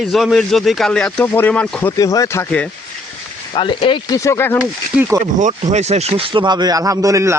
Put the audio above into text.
জমির যদি কাল এত পরিমাণ ক্ষতি হয়ে থাকে, তাহলে এই কৃষক এখন কি করে? ভোট হয়েছে সুস্থভাবে, আলহামদুলিল্লাহ।